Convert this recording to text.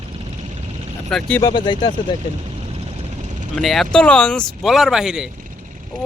আপনার কিভাবে যাইতে আছে দেখেন, মানে এত লঞ্চ বলার বাহিরে।